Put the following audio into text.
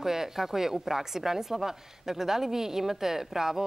Kako je u praksi. Branislava, dakle, da li vi imate pravo